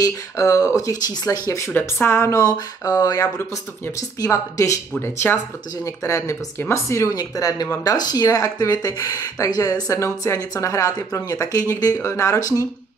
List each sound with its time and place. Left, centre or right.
0.0 s speech: left
1.7 s speech: left
5.0 s speech: left
5.9 s speech: left
9.9 s speech: left